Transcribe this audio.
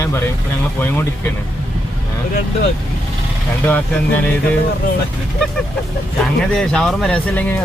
പറയും. ഇപ്പൊ ഞങ്ങൾ പോയിക്കൊണ്ടിരിക്കുകയാണ്. രണ്ട് വാക്ക് എന്താണ് ഇത് സംഗതി? ഷവർമ രസമില്ലെങ്കിൽ.